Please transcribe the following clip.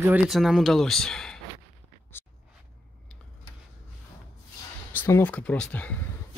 Говорится, нам удалось. Установка просто.